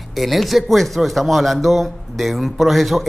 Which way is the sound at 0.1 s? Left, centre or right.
Centre.